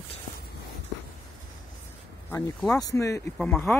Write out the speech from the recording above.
Они классные и помогают.